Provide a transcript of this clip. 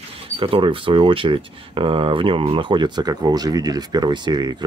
Который, в свою очередь, в нем находится, как вы уже видели в первой серии,